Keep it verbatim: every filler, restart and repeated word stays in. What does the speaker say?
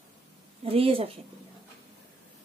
Riye sakhe.